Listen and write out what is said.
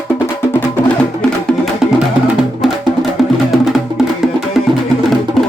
எடுத்து அடிடா முப்பாட்டம் பறைய.